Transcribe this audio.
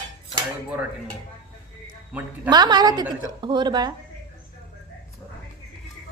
काळे बोराटे नगर मटकी. मामा राहते तिथे. हो रे बाळा.